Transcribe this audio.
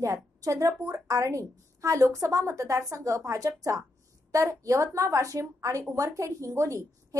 जिल्ह्यात चंद्रपूर आर्णी हा लोकसभा मतदारसंघ भाजपचा, तर यवतमाळ वाशिम आणि उमरखेड हिंगोली हे.